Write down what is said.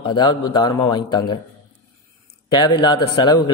அதாவது தானமாக வாங்கித்தாங்க. தேவையில்லாத செலவுகள்.